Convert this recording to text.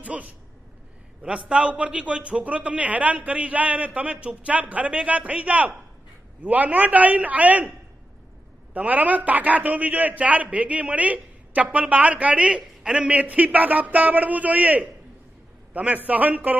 છું. રસ્તા ઉપરથી કોઈ છોકરો તમને હેરાન કરી જાય અને તમે ચૂપચાપ ઘર ભેગા થઈ જાઓ, you are not iron. તમારામાં તાકાત હોવી જોઈએ. ચાર ભેગી મળી ચપ્પલ બહાર કાઢી અને મેથી પાક આપતા આવડવું જોઈએ. તમે સહન કરો.